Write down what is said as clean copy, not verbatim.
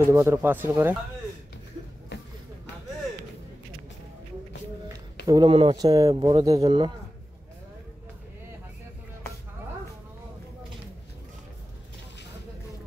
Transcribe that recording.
শুধুমাত্র পার্সেল করে। এগুলো মনে হচ্ছে বড়দের জন্য।